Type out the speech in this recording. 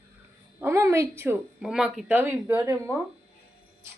અમ્મા મીઠું મમ્મા કી તવી બરે માં.